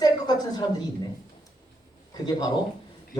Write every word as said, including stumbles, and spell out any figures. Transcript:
것 같은 사람들이 있네. 그게 바로.